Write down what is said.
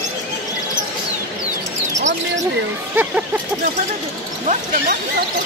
Oh, meu Deus. Não, foi meu Deus. Mostra, mostra só um.